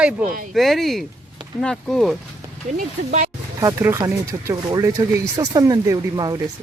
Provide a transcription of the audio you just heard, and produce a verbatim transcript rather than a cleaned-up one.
Very not good. We need to buy. 다 들어가네, 저쪽으로. 원래 저게 있었었는데 우리 마을에서.